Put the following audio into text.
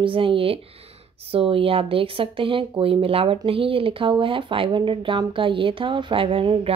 हैं ये। सो ये आप देख सकते हैं, कोई मिलावट नहीं, ये लिखा हुआ है। 500 ग्राम का ये था और 500 ग्राम।